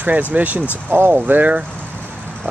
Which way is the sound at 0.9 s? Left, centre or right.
Right.